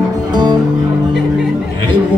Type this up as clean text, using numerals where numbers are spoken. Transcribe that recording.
And